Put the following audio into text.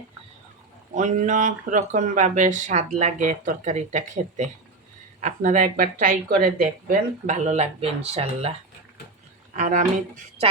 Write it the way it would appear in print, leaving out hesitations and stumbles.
অন্য রকমভাবে স্বাদ লাগে তরকারিটা খেতে। আপনারা একবার ট্রাই করে দেখবেন, ভালো লাগবে ইনশাল্লাহ। আর আমি